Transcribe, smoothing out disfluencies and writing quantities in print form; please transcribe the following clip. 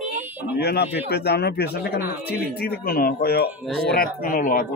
Iya, nak bibit anu biasanya kan cilik-cilik ngono, kaya uret ngono lho aku.